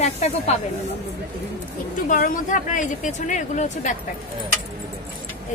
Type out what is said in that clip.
ব্যাকপ্যাকও পাবেন একটু বড় মধ্যে। আপনার এই যে পেছনে এগুলো হচ্ছে ব্যাকপ্যাক।